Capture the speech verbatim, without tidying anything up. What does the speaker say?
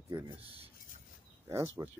Goodness. That's what you.